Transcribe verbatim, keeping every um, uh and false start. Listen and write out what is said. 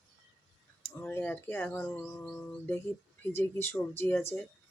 এই আর কি। এখন দেখি ফ্রিজে কি সবজি আছে।